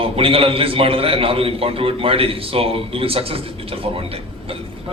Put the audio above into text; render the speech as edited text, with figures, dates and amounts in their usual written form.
Kunigala release ಮಾಡಿದ್ರೆ ನಾನು ನಿಮ್ಗೆ ಕಾಂಟ್ರಿಬ್ಯೂಟ್ ಮಾಡಿ, so we will success this picture for one day.